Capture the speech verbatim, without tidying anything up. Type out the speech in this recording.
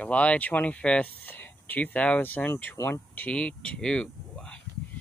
July twenty-fifth, two thousand twenty-two.